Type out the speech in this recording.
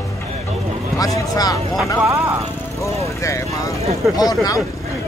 Masinsa ngon lắm. Quá. Ồ, rẻ mà ngon lắm.